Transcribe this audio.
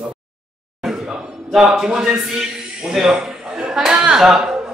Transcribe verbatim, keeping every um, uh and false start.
자, 김호진 씨 오세요. 방향아. 자.